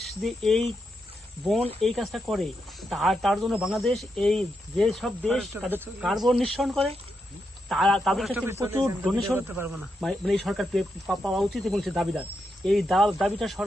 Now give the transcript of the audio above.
যদি এই বন এই কাজটা করে, তার জন্য বাংলাদেশ এই যে সব দেশ তাদের কার্বন নিঃসরণ করে, তাদের কাছ থেকে প্রচুর ডোনেশন মানে এই সরকার পাওয়া উচিত এবং সে দাবিদার। এই দাবিটা।